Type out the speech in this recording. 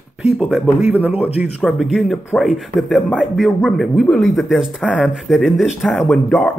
People that believe in the Lord Jesus Christ begin to pray that there might be a remnant. We believe that there's time, that in this time when darkness